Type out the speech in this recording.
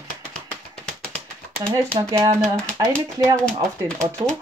Dann hätte ich noch gerne eine Klärung auf den Otto.